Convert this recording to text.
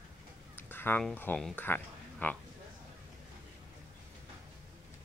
康宏凯，好。